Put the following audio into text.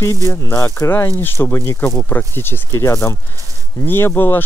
На окраине, чтобы никого практически рядом не было.